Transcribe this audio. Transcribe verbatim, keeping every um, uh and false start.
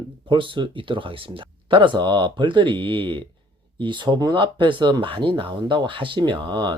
볼 수 있도록 하겠습니다. 따라서 벌들이 이 소문 앞에서 많이 나온다고 하시면.